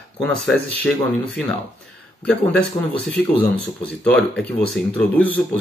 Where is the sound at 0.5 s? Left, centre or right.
Centre.